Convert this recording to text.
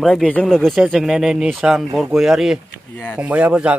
ओमफ्राय बेजों लोगोसे जोंनि नै निसान बरगयारि फंबायाबो।